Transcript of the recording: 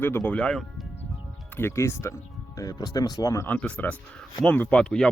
Додаю якийсь, простими словами, антистрес. В моєму випадку я